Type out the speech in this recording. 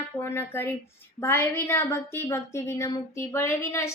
कोण करी. भावे विना भक्ती, भक्ती विना मुक्ती, बळे विना.